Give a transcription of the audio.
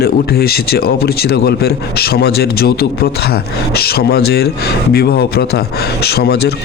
উঠে এসেছে অপরিচিত গল্পের সমাজের যৌতুক প্রথা, সমাজের বিবাহ প্রথা, সমাজের।